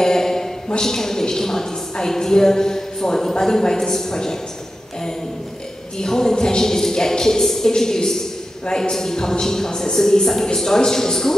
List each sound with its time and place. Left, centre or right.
0.0 s a sound: centre
0.7 s a woman's voice: centre
5.9 s a woman's voice: centre